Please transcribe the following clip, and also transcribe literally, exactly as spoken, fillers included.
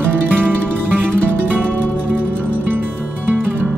(no speech)